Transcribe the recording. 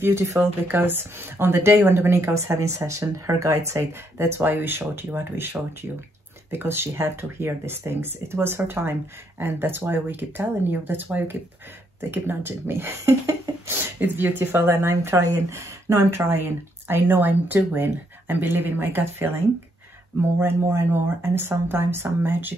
Beautiful, because on the day when Dominika was having session, her guide said, that's why we showed you what we showed you, because she had to hear these things. It was her time, and that's why we keep telling you, that's why they keep nudging me. It's beautiful, and I'm trying. No, I'm trying. I know I'm doing. I'm believing my gut feeling more and more and more, and sometimes some magic.